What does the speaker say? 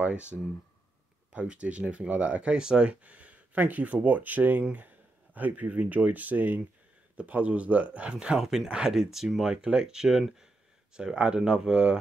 Price and postage and everything like that. Okay, so thank you for watching. I hope you've enjoyed seeing the puzzles that have now been added to my collection. So add another.